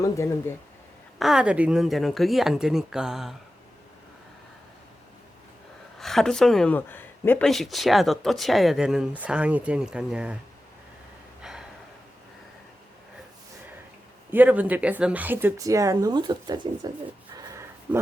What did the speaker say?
되는데 아들 있는 데는 그게 안 되니까 하루 종일 뭐 몇 번씩 치아도 또 치아야 되는 상황이 되니까요. 여러분들께서 많이 덥지야. 너무 덥다 진짜.